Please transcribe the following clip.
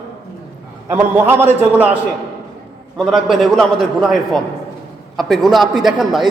এমন মহামারী যেগুলো আসে, মনে রাখবেন এগুলো আমাদের গুনাহের ফল। আপনি গুনাহ আপনি দেখেন না।